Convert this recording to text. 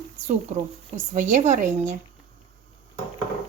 Цукру у своє варення.